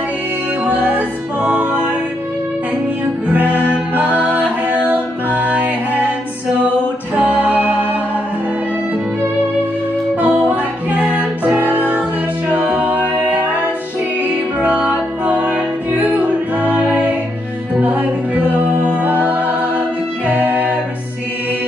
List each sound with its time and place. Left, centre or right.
0.7 s music: right
3.3 s music: right
7.2 s music: right
10.2 s music: right